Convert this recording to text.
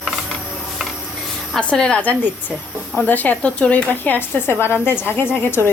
আসরের আজান দিচ্ছে। আমাদের সে এত চড়ুই পাখি আসতেছে বারান্দায়, ঝাঁকে ঝাঁকে চড়ুই।